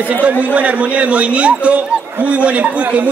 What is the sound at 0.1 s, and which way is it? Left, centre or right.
A man's voice, right.